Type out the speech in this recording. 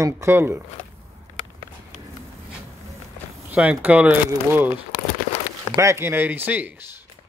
Color. Same color as it was back in 86.